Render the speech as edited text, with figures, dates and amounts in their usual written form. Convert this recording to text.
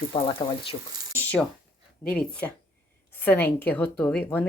Пала Ковальчук. Що, дивіться, синенькі готові. Вони